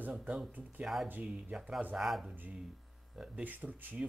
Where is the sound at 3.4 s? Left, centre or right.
Right.